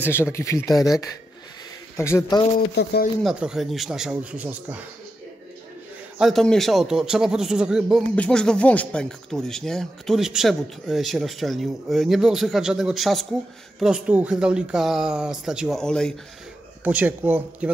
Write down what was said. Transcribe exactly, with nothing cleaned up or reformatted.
Jest jeszcze taki filterek. Także to taka inna trochę niż nasza ursusowska. Ale to mniejsza o to. Trzeba po prostu zakryć, bo być może to wąż pękł któryś, nie? Któryś przewód się rozszczelnił. Nie było słychać żadnego trzasku. Po prostu hydraulika straciła olej, pociekło. Nie